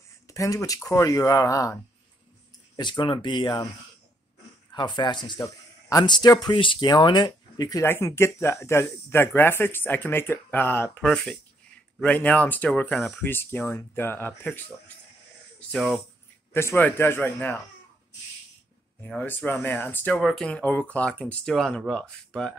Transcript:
Depends which core you are on. It's going to be how fast and stuff. I'm still pre-scaling it because I can get the graphics. I can make it perfect. Right now, I'm still working on pre-scaling the pixels. So that's what it does right now. You know, this is where I'm at. I'm still working, overclocking, still on the rough. But